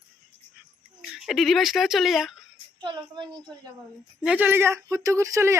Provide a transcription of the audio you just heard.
দিদি ভাইয়ের সাথে চলে যা। চলো, তোমায় নিয়ে চলে যাবো আমি। নিয়ে চলে যা, ঘুরতে ঘুরতে চলে যা।